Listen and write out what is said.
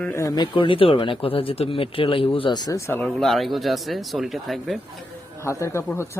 Make করে নিতে পারবেন। এক কথা যেহেতু মেটেরিয়াল ইউজ আছে, সালোয়ারগুলো 2.5 গজ আছে, সলিটে থাকবে। হাতের কাপড় হচ্ছে।